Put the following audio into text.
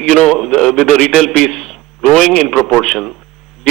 With the retail piece growing in proportion,